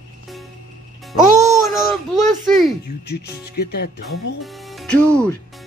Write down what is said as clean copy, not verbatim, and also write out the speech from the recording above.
Oh, another Blissey! You did just get that double? Dude.